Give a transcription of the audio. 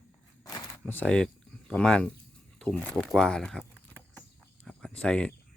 มาใส่ประมาณทุ่มกว่าๆแล้วครับ ครับใส่